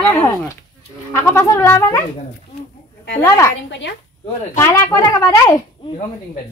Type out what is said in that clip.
আকৌ পাছত ওলাবা নে? ওলাবা? কাইলৈ আকৌ এটা গাবা দেই।